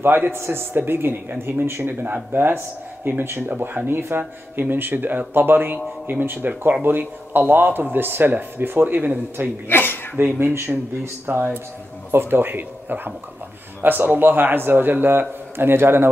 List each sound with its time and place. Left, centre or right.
0.0 s a man's voice: right
9.7 s speech: left
10.1 s a man's voice: right